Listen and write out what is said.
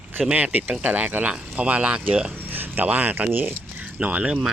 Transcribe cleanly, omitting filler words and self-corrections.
คือแม่ติดตั้งแต่แรกแล้วล่ะ เพราะว่ารากเยอะ แต่ว่าตอนนี้หน่อเริ่มมา